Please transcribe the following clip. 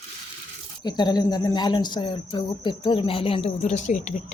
ಈ ಥರಲಿಂದ ಮ್ಯಾಲೆ ಒಂದು ಸ್ವಲ್ಪ ಉಪ್ಪಿತ್ತು, ಅದ್ರ ಮೇಲೆ ಒಂದು ಉದುರಿಸಿ ಇಟ್ಬಿಟ್ಟೆ.